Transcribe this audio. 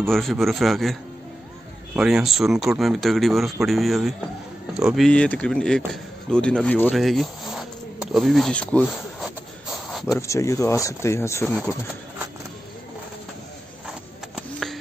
बर्फ़ ही बर्फ़ है आगे। और यहाँ सुरनकोट में भी तगड़ी बर्फ़ पड़ी हुई है अभी। तो अभी ये तकरीबन 1-2 दिन अभी और रहेगी। तो अभी भी जिसको बर्फ़ चाहिए तो आ सकता है यहाँ सुरनकोट में।